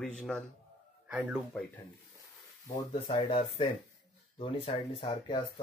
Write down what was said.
Original handloom Paithani. Both the side are same. दोन्ही साईडनी सारखे असतात.